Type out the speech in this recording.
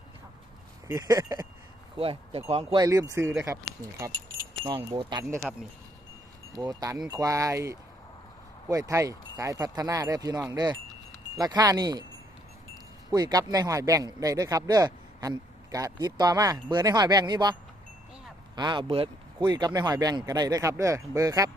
ควายเจ้าของควายลืมซื้อนะครับ นี่ครับน้องโบตันนะครับนี่ โบตันควาย ควายไทยสายพัฒนาเด้อพี่น้องเด้อ ราคานี่ คุยกับในหอยแบงค์ได้เด้อครับ เด้อหันกะติดต่อมาเบอร์ในหอยแบงค์นี่บ่ นี่ครับ เอาเบอร์คุยกับในหอยแบงค์ก็ได้เด้อครับ เด้อเบอร์ครับ